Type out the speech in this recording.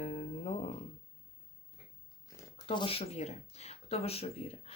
Ну, хто во що вірить? Хто во що вірить.